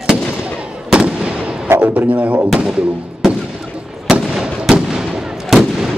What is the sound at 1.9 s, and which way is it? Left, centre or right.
Speech, right.